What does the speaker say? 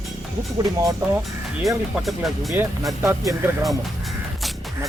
தூத்துக்குடி மாவட்டம் ஏரல் பக்கத்தில் இருக்கக்கூடிய நட்டாத்தி என்கிற கிராமம்.